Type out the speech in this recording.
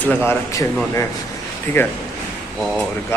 लगा रखे हैं इन्होंने, ठीक है। और।